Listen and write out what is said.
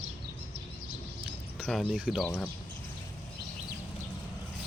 ถ้านี่คือดอกนะครับ